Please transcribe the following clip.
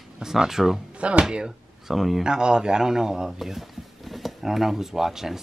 That's not true. Some of you. Some of you. Not all of you. I don't know all of you. I don't know who's watching.